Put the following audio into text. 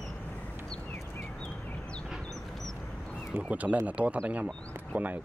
Con chấm đen là to thật anh em ạ. Con này.